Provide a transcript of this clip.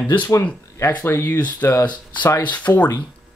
This one actually I used size 40.